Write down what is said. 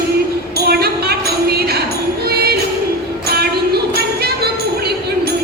ഓണപ്പാട്ടും ഇതാ പൂങ്കുയിലും പാടുന്നു പഞ്ചമം മൂളിക്കൊണ്ടും.